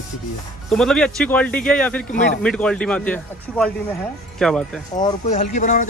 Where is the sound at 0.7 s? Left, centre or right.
Centre.